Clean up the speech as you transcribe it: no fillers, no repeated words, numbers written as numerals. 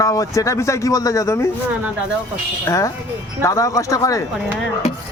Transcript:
নাম হচ্ছে, এটা বিষয় কি বলতে চাও তুমি? না না, দাদাও কষ্ট করে। হ্যাঁ, দাদাও কষ্ট করে। হ্যাঁ।